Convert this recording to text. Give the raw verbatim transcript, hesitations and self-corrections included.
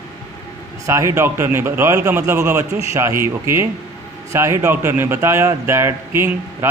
शाही doctor ने, royal का मतलब होगा बच्चों शाही, ओके। शाही डॉक्टर ने बताया that king.